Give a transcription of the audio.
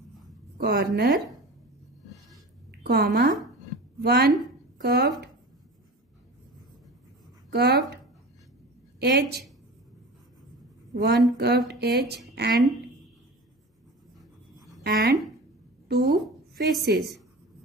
Corner, comma, one curved edge, one curved edge and two faces.